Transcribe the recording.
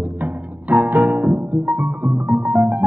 (no speech)